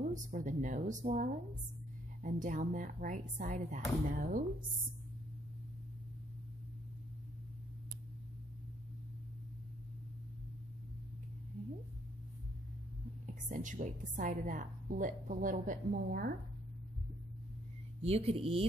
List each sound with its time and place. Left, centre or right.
0.1 s a woman's voice: right
13.5 s a woman's voice: right
18.0 s speech: right